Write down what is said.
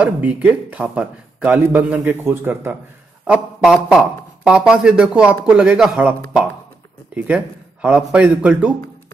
BK Thapar, Kalibangan के खोजकर्ता। अब पापा, पापा से देखो आपको लगेगा हड़प्पा, ठीक है, हड़प्पा is equal to.